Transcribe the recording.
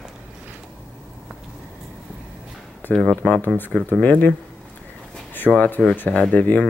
Tai vat matom skirtumėlį. Šiuo atveju čia E9.